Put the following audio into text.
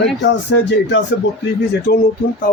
একটা আছে যে এটা আছে 32 পিস, এটাও নতুন, তাও।